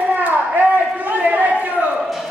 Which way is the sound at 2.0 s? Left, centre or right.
Centre.